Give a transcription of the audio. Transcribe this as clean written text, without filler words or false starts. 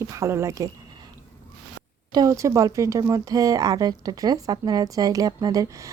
ভালো লাগে। এটা হচ্ছে বল প্রিন্টের মধ্যে আরও একটা ড্রেস। আপনারা চাইলে আপনাদের